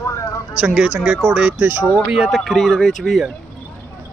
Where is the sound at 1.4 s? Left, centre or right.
Right.